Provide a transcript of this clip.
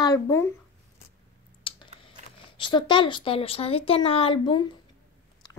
Άλμπουμ. Στο τέλος τέλος θα δείτε ένα άλμπουμ.